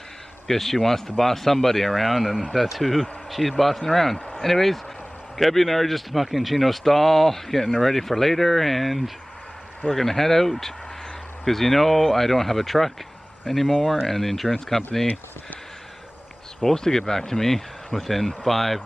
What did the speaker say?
Guess she wants to boss somebody around, and that's who she's bossing around. Anyways, Gabby and I are just mucking Chino's stall, getting ready for later, and we're gonna head out because you know I don't have a truck anymore, and the insurance company is supposed to get back to me within 5